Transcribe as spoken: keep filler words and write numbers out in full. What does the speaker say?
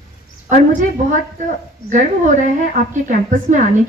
और मुझे बहुत गर्व हो रहा है आपके कैंपस में आने।